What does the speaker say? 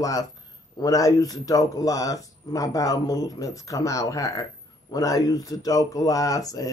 When I use the Dulcolax, my bowel movements come out hard. When I use the Dulcolax